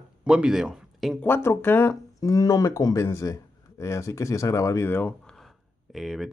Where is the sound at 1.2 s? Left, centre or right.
Left.